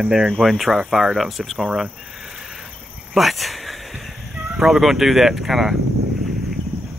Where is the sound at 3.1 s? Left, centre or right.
Centre.